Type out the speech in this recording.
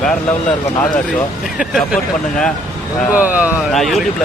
வேறு லெவலில் இருக்கும் நாதா ஷோ. சப்போர்ட் பண்ணுங்க. நான் யூடியூப்ல.